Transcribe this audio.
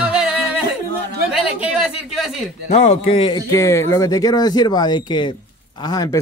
Dele, ¿qué iba a decir? ¿Qué iba a decir? No, que lo que te quiero decir va de que, ajá, empezó.